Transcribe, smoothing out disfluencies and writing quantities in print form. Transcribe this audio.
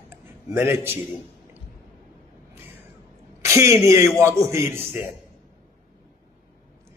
Mana jirin. Kenyay waad u hiiliseen.